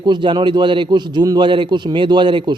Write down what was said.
21 জানুয়ারি 2021, June 2021, মে 2021।